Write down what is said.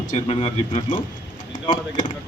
Chairman గారు చెప్పినట్లు నిజామాబాద్ దగ్గర.